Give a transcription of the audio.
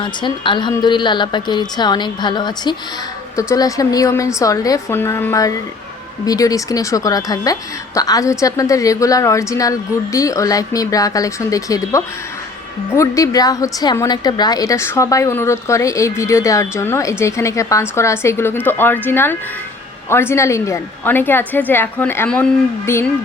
আছেন? আলহামদুলিল্লাহ, আল্লাহ পাকের ইচ্ছা অনেক ভালো আছি। তো চলে আসলাম নিউ ওমেন্স ওয়ার্ল্ডে। ফোন নাম্বার ভিডিওর স্ক্রিনে শো করা থাকবে। তো আজ হচ্ছে আপনাদের রেগুলার অরিজিনাল গুড্ডি ও like me bra collection দেখিয়ে দেবো। গুড্ডি ব্রা হচ্ছে এমন একটা ব্রা, এটা সবাই অনুরোধ করে এই ভিডিও দেওয়ার জন্য। এই যে এখানে পাঞ্চ করা আছে, এগুলো কিন্তু অরিজিনাল অরিজিনাল ইন্ডিয়ান। অনেকে আছে যে এখন এমন দিন।